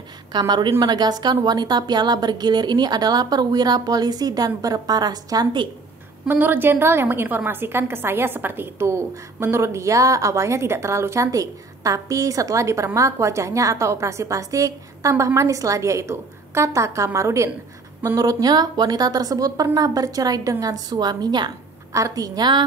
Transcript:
Kamarudin menegaskan wanita piala bergilir ini adalah perwira polisi dan berparas cantik. Menurut Jenderal yang menginformasikan ke saya seperti itu. Menurut dia awalnya tidak terlalu cantik, tapi setelah dipermak wajahnya atau operasi plastik, tambah manislah dia itu, kata Kamarudin. Menurutnya, wanita tersebut pernah bercerai dengan suaminya. Artinya,